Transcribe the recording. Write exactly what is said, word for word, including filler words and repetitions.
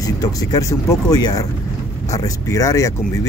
Desintoxicarse un poco y a, a respirar y a convivir.